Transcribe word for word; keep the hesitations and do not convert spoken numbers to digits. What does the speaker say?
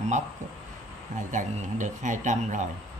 Mốc gần được hai trăm rồi.